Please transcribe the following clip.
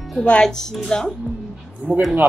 Kubakira. Ntimube.